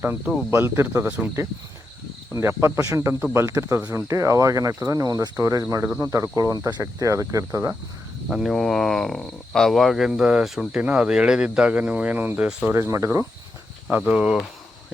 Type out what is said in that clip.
ಅಂತೂ ಬಲ್ತಿರ್ತದೆ ಶುಂಠಿ. ಒಂದು 70% ಅಂತೂ ಬಲ್ತಿರ್ತದೆ ಶುಂಠಿ. ಅವಾಗ ಏನಾಗ್ತದೆ, ನೀವು ಒಂದು ಸ್ಟೋರೇಜ್ ಮಾಡಿದ್ರು ತಡ್ಕೊಳ್ಳುವಂಥ ಶಕ್ತಿ ಅದಕ್ಕೆ ಇರ್ತದೆ. ನೀವು ಆವಾಗಿಂದ ಶುಂಠಿನ ಅದು ಎಳೆದಿದ್ದಾಗ ನೀವು ಏನೋ ಒಂದು ಸ್ಟೋರೇಜ್ ಮಾಡಿದರು ಅದು.